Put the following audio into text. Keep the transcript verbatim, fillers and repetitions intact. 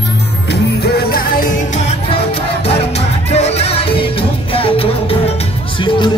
ढुङ्गोलाई माटोको भर, माटोलाई ढुङ्गाको भर, सिन्दुर।